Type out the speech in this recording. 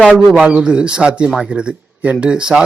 வாழ்வு வாழ்வது சாத்தியமாகிறது என்று.